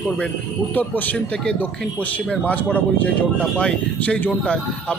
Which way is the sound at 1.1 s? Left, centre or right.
Left.